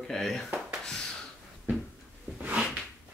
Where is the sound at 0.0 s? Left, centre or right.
Centre.